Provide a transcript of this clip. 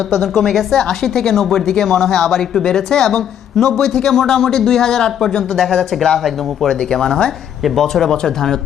উৎপাদন কমে গেছে। 80 থেকে 90-এর দিকে মনে হয় আবার একটু বেড়েছে এবং 90 থেকে মোটামুটি 2008 পর্যন্ত দেখা যাচ্ছে গ্রাফ একদম উপরের দিকে, মনে হয় যে বছরে বছর ধানের।